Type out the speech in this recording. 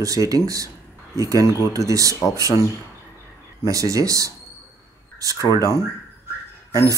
To settings, you can go to this option messages, scroll down and